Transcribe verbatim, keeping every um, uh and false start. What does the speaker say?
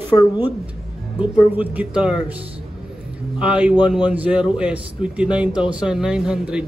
Gopherwood, Gopherwood Guitars I one one zero S, twenty-nine thousand nine hundred.